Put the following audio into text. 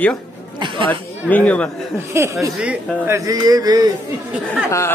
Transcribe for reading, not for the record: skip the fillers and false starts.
यो मिङमा। ये भी।